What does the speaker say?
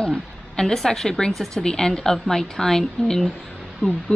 And this actually brings us to the end of my time in Ubud.